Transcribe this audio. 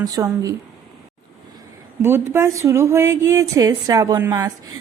সঙ্গী। বুধবার শুরু হয়ে গিয়েছে শ্রাবণ মাস।